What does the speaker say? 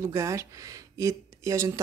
Lugar e a gente.